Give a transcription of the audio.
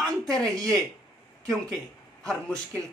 मांगते रहिए, क्योंकि हर मुश्किल।